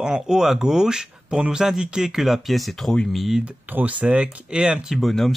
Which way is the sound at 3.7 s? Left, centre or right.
Right.